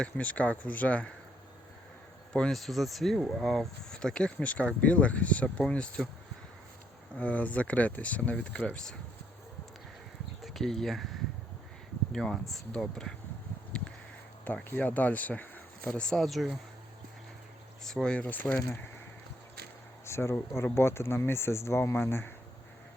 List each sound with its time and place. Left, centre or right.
0.0 s speech: centre
2.3 s speech: centre
7.2 s speech: centre
10.4 s speech: centre
14.4 s speech: left
16.0 s speech: centre
17.8 s speech: centre
18.4 s speech: left
20.1 s speech: left